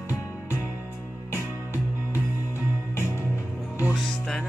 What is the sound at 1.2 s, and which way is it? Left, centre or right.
Music, left.